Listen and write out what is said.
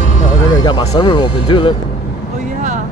Oh, they got my sunroof open too, look. Oh yeah.